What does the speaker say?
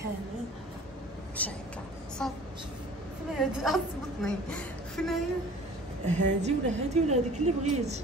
حامي مشعكه صافي. فين هادي؟ عصبتني. فين هي هادي ولا هادي ولا هذيك اللي بغيت؟